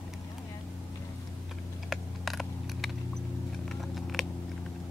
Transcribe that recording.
Oh, yeah.